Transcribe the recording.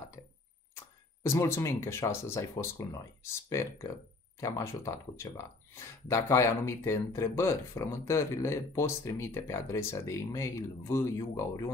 Îți mulțumim că și astăzi ai fost cu noi. Sper că te-am ajutat cu ceva. Dacă ai anumite întrebări, frământări, le poți trimite pe adresa de e-mail.